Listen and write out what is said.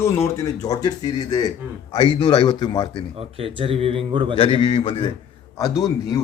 ನೋಡ್ತೀನಿ, ಜಾರ್ಜೆಟ್ ಸೀರೆ ಇದೆ, 550 ಮಾರ್ತೀನಿ. ಓಕೆ, ಜರಿ ವೀವಿಂಗ್ ಕೂಡ ಬಂದಿದೆ. ಜರಿ ವೀವಿಂಗ್ ಬಂದಿದೆ ಅದು ನೀವು.